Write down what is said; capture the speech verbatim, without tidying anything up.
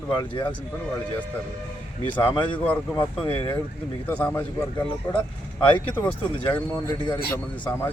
వాళ్ళు చేయాల్సిన పని వాళ్ళు చేస్తారు. మీ సామాజిక వర్గం మొత్తం ఏడుతుంది, మిగతా సామాజిక వర్గాల్లో కూడా ఐక్యత వస్తుంది. జగన్మోహన్ రెడ్డి గారికి సంబంధించిన సామాజిక.